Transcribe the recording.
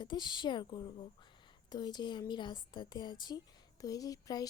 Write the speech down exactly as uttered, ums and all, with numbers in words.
সাথে শেয়ার করব। তো এই যে আমি রাস্তাতে আছি, তো এই যে প্রায়।